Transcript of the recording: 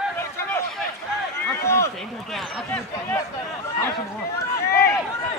That's a good defender, that's a good finish. That's more.